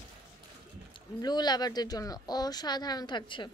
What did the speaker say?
Blue লাভারদের জন্য অসাধারণ থাকছে।